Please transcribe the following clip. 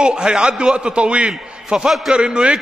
هيعدي وقت طويل، ففكر انه.